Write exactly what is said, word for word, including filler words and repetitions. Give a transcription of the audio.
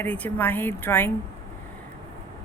আর এই যে মাহির ড্রয়িং।